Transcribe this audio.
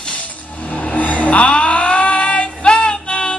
I found them!